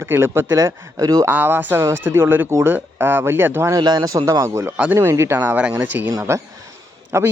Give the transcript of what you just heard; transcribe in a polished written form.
എളുപ്പത്തിൽ ഒരു ആവാസ വ്യവസ്ഥിതിയുള്ളൊരു കൂട് വലിയ അധ്വാനമില്ലാതെ തന്നെ സ്വന്തമാകുമല്ലോ. അതിന് വേണ്ടിയിട്ടാണ് അവരങ്ങനെ ചെയ്യുന്നത്. അപ്പോൾ.